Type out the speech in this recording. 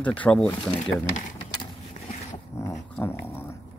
The trouble it's going to give me. Oh, come on.